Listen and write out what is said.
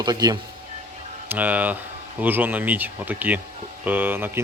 Такі лужона мідь, отакі.